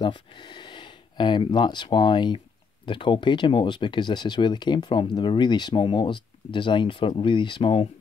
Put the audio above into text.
Stuff. That's why they're called Pageant motors, because this is where they came from. They were really small motors designed for really small